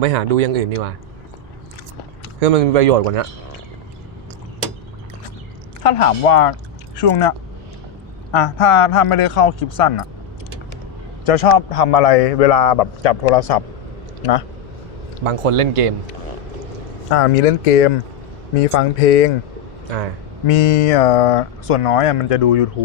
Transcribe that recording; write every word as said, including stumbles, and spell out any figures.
ไปหาดูอย่างอื่นดีกว่า เพื่อมันมีประโยชน์กว่านี้ ถ้าถามว่าช่วงเนี้ย อ่ะถ้าถ้าไม่ได้เข้าคลิปสั้นอ่ะ จะชอบทำอะไรเวลาแบบจับโทรศัพท์นะ บางคนเล่นเกม อ่ามีเล่นเกม มีฟังเพลง อ่า มีเอ่อส่วนน้อยอ่ะมันจะดู YouTube